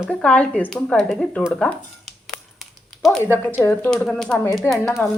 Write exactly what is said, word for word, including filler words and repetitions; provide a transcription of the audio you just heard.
കാൽ ടീസ്പൂൺ കടുക് ഇട്ട് കൊടുക്കാം. അപ്പോൾ ഇതൊക്കെ ചേർത്ത് കൊടുക്കുന്ന സമയത്ത് എണ്ണ.